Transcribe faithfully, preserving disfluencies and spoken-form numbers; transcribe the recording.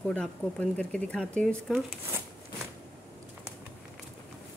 Code आपको open करके दिखाती हूँ इसका।